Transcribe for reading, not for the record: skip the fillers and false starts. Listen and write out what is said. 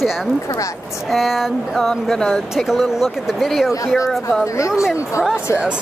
Correct. And I'm going to take a little look at the video here of a loom in process.